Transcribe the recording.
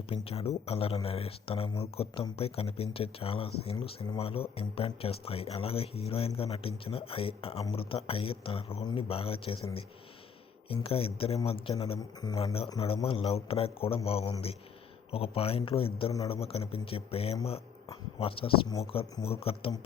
కనిపించాడు అల్లరి నరేష్. తన మూర్ఖత్వంపై కనిపించే చాలా సీన్లు సినిమాలో ఇంపాక్ట్ చేస్తాయి. అలాగే హీరోయిన్గా నటించిన అమృత అయ్యర్ తన రోల్ని బాగా చేసింది. ఇంకా ఇద్దరి మధ్య నడుమ లవ్ ట్రాక్ కూడా బాగుంది. ఒక పాయింట్లో ఇద్దరి నడుమ కనిపించే ప్రేమ వర్సెస్ మూర్ఖత్వం.